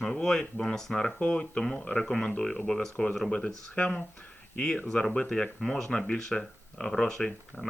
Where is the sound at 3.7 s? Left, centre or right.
Left.